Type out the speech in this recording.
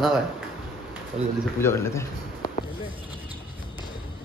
बना हुआ है, चलो जल्दी से पूजा कर लेते हैं।